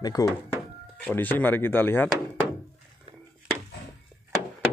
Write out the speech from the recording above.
nego. Kondisi mari kita lihat.